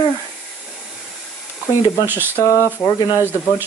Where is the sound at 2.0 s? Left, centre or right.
Right.